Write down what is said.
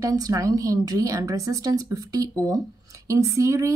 9 Henry and resistance 50 ohm in series.